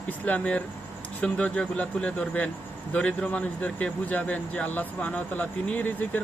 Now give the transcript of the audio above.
ইসলামের সৌন্দর্যগুলা তুলে ধরবেন, দরিদ্র মানুষদেরকে বুঝাবেন যে আল্লাহ সুবহানাহু ওয়া তাআলা তিনি রিজিকের।